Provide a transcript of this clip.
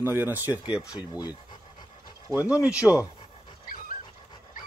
Наверное, сеткой обшить будет. Ой, ну ничего.